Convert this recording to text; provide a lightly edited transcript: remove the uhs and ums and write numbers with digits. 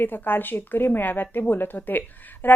इथं काल शेतकरी मेळाव्यात ते बोलत होते.